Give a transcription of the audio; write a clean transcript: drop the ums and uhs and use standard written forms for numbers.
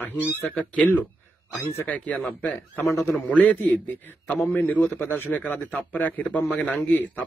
අහිංසක කෙල්ලෝ, අහිංසකයි කියන්නත් බෑ. තමන්ට අතන මොලේ තියෙද්දි තමන් මේ නිරුවත ප්‍රදර්ශනය කරද්දි තප්පරයක් හිටපන් මගේ නංගි.